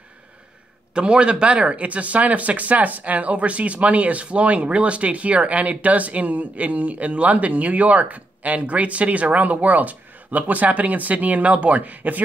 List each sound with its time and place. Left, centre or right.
0.9 s speech: centre